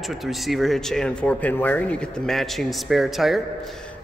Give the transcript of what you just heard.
With the receiver hitch and 4-pin wiring, you get the matching spare tire.